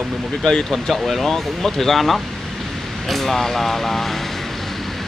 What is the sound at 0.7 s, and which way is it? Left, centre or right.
Speech, centre.